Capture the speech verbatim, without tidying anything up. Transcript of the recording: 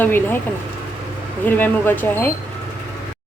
होईल, आहे का नाही? हिरव्या मुगाची आहे.